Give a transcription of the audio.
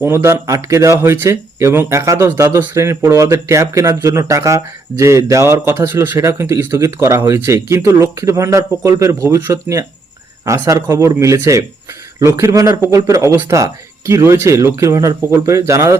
অনুদান আটকে দেওয়া হয়েছে এবং একাদশ দ্বাদশ শ্রেণীর পড়ুয়াদের ট্যাব কেনার জন্য টাকা যে দেওয়ার কথা ছিল সেটাও কিন্তু স্থগিত করা হয়েছে। কিন্তু লক্ষ্মীর ভাণ্ডার প্রকল্পের ভবিষ্যৎ নিয়ে আসার খবর মিলেছে। লক্ষ্মীর ভাণ্ডার প্রকল্পের অবস্থা কি রয়েছে লক্ষ্মীর ভাণ্ডার প্রকল্পে জানা।